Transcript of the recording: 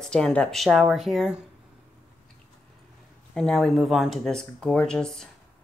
Stand-up shower here. And now we move on to this gorgeous